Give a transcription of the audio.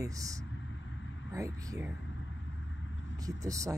Right here. Keep the